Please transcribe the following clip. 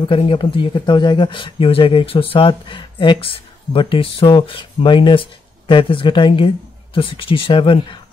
करेंगे अपन तो ये कितना हो जाएगा, ये हो जाएगा 107 x बटे 100 माइनस 33 घटाएंगे तो 67।